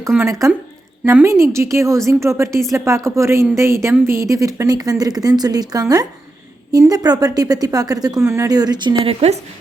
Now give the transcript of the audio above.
வணக்கம். நம்ம இன்னைக்கு ஜிகே ஹவுசிங் ப்ராப்பர்ட்டிஸில் பார்க்க போகிற இந்த இடம் வீடு விற்பனைக்கு வந்திருக்குதுன்னு சொல்லியிருக்காங்க. இந்த ப்ராப்பர்ட்டி பற்றி பார்க்குறதுக்கு முன்னாடி ஒரு சின்ன ரெக்வஸ்ட்.